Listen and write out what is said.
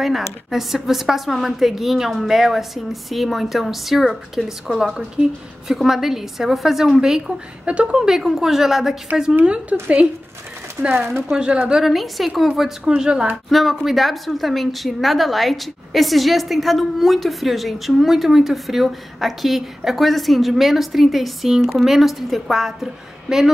Nada. Mas se você passa uma manteiguinha, um mel assim em cima, ou então um syrup que eles colocam aqui, fica uma delícia. Eu vou fazer um bacon. Eu tô com bacon congelado aqui faz muito tempo no congelador, eu nem sei como eu vou descongelar. Não é uma comida absolutamente nada light. Esses dias tem estado muito frio, gente, muito, muito frio aqui. É coisa assim de menos 35, menos 34, menos